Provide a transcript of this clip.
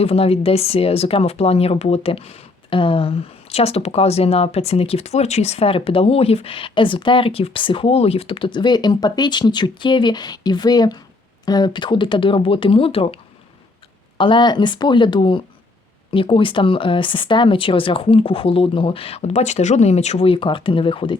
Навіть десь, зокрема в плані роботи. Часто показує на працівників творчої сфери, педагогів, езотериків, психологів. Тобто ви емпатичні, чуттєві, і ви підходите до роботи мудро, але не з погляду якогось там системи чи розрахунку холодного. От бачите, жодної мечової карти не виходить.